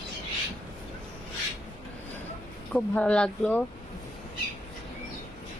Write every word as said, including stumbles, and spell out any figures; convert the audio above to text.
খুব ভালো লাগলো।